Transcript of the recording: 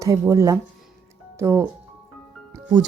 বললাম। তো পুজো।